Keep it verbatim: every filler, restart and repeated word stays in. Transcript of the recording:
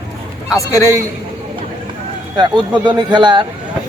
আজকের এই আহ, উদ্বোধনী খেলার।